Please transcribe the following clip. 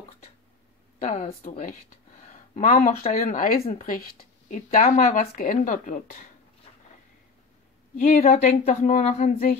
Da hast du recht. Marmorstein und Eisen bricht, ehe da mal was geändert wird. Jeder denkt doch nur noch an sich.